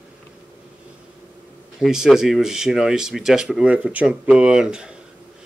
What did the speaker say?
He says he was, you know, he used to be desperate to work for Chunk Blower, and